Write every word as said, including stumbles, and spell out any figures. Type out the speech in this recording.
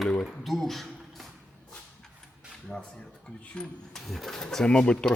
Душ. Сейчас я отключу. Це, мабуть, трохи.